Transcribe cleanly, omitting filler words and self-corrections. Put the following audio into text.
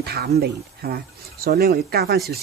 淡味係嘛？所以咧我要加翻少少。